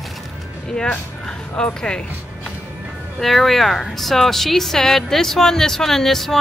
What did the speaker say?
Yeah, okay. There we are. So she said this one, this one, and this one.